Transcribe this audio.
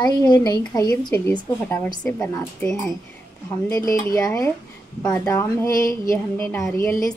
खाई है नहीं खाई है तो चलिए इसको फटाफट से बनाते हैं। तो हमने ले लिया है बादाम है, ये हमने नारियल ले।